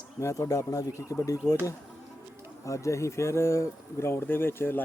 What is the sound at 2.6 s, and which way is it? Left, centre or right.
Speech, left.